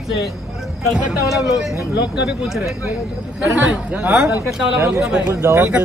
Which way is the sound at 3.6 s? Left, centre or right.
Centre.